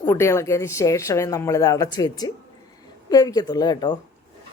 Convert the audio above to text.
കൂട്ടിയിളക്കിയതിന് ശേഷമേ നമ്മളിത് അടച്ച് വെച്ച് വേവിക്കത്തുള്ളൂ കേട്ടോ.